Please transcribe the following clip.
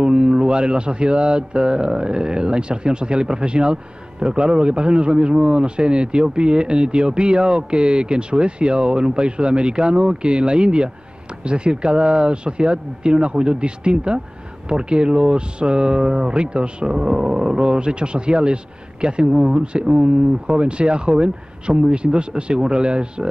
Un lugar en la sociedad, la inserción social y profesional, pero claro, lo que pasa no es lo mismo, no sé, en Etiopía o que en Suecia o en un país sudamericano que en la India. Es decir, cada sociedad tiene una juventud distinta porque los ritos o los hechos sociales que hacen un joven sea joven son muy distintos según realidades.